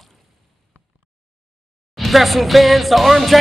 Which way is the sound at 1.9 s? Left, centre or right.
Centre.